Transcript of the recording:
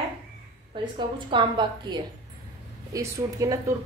पर इसका कुछ काम बाकी है। इस सूट की ना।